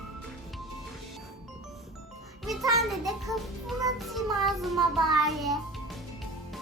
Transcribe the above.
Bir tane de kapını atayım ağzıma bari.